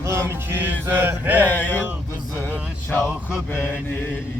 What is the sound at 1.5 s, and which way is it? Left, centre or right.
Music, left.